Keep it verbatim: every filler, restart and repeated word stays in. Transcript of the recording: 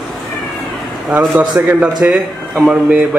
আরো দশ সেকেন্ড আছে। আমার মেয়ে।